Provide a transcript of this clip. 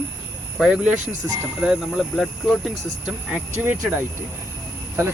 കൊയഗുലേഷൻ system, അതായത് നമ്മളെ blood clotting system activated ആയിട്ട്.